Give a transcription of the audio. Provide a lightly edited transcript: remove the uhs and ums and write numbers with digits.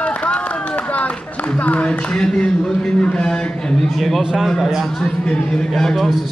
If you are a champion, look in your bag and make sure you fill out Llegó Santa that ya. certificate and get it back to us.